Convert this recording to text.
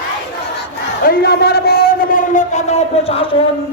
এই আমার বোন মরল কেন প্রশাসন?